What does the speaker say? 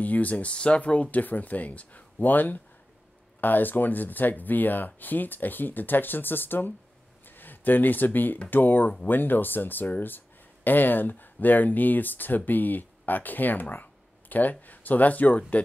Using several different things. One is going to detect via heat, a heat detection system. There needs to be door window sensors, and there needs to be a camera. Okay, so that's your